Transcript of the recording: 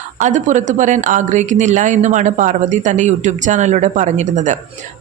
അത് പുറത്തു പറയാൻ ആഗ്രഹിക്കുന്നില്ല എന്നുമാണ് പാർവതി തന്റെ യൂട്യൂബ് ചാനലിലൂടെ പറഞ്ഞിരുന്നത്.